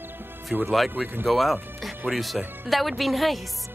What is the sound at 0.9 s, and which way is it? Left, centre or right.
Speech, right.